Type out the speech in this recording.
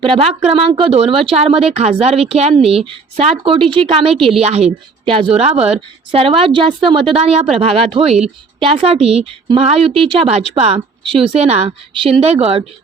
प्रभाग क्रमांक 2 व 4 मध्ये खासदार विखे यांनी 7 कोटीची कामे केली आहेत. त्या जोरावर सर्वात जास्त मतदान या प्रभागात होईल. त्यासाठी महायुतीच्या भाजपा, शिवसेना, शिंदे गट.